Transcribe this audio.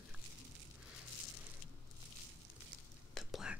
The black.